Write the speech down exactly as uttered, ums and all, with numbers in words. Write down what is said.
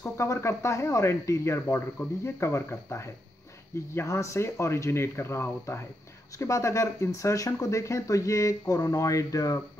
को कवर करता है और एंटीरियर बॉर्डर को भी ये कवर करता है। ये यहाँ से ओरिजिनेट कर रहा होता है। उसके बाद अगर इंसर्शन को देखें तो ये कोरोनॉइड।